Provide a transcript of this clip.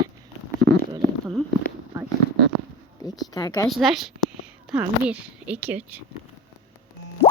Şöyle yapalım. Ay. Bir dakika arkadaşlar. Tamam, 1, 2, 3.